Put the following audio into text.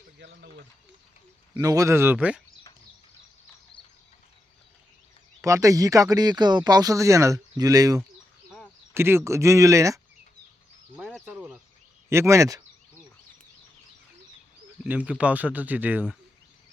90,000 रुपये. पण आता ही काकडी एक पावसातच येणार, जुलै किती, जून जुलै ना? महिन्यात चालू होणार. एक महिन्यात नेमकी पावसातच येते.